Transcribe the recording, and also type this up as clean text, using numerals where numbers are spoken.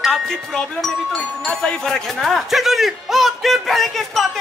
आपकी प्रॉब्लम में भी तो इतना सही फर्क है ना। चिंटू जी आपके पहले किस बात।